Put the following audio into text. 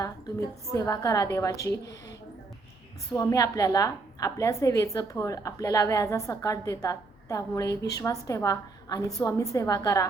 तुम्ही सेवा करा देवाची. स्वामी आपल्याला आपल्या सेवेचं फळ आपल्याला व्याजासकट देतात. त्यामुळे विश्वास ठेवा आणि स्वामी सेवा करा.